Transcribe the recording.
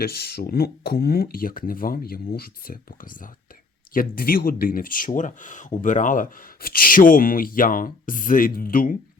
Що? Ну, кому, як не вам, я можу це показати? Я 2 години вчора обирала, в чому я зайду.